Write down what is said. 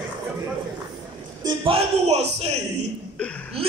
The Bible was saying,